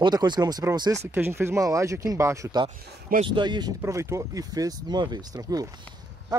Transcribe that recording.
Outra coisa que eu não mostrei pra vocês é que a gente fez uma laje aqui embaixo, tá? Mas isso daí a gente aproveitou e fez de uma vez, tranquilo?